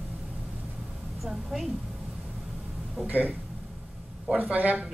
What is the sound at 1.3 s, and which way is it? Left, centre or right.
Speech, centre.